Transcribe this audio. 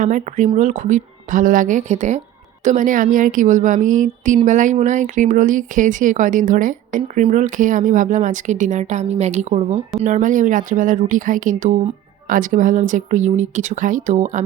আমার cream roll খুবই ভালো লাগে খেতে। তো মানে আমি আর কি বলবো, আমি তিন বেলাই মনে হয় ক্রিম রোলই খেয়েছি এই কয়দিন ধরে। ক্রিম রোল খেয়ে আমি ভাবলাম আজকে ডিনারটা আমি ম্যাগি করব। নর্মালি আমি রাত্রেবেলা রুটি খাই, কিন্তু আজকে ভাবলাম যে একটু ইউনিক কিছু খাই। তো আমি